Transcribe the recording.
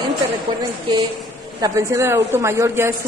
Recuerden que la pensión del adulto mayor ya es